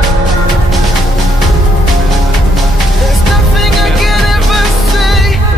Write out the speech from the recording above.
There's nothing I can ever say.